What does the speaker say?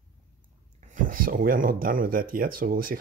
So we are not done with that yet, so we'll see